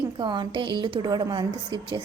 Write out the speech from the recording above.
ఇంకా అంటే ఇల్లు తుడవడం అదంతా స్కిప్ చేసి.